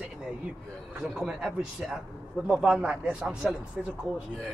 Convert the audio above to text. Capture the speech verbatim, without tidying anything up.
Sitting there, you, because I'm coming every sitter with my van like this. I'm selling physicals. Yeah.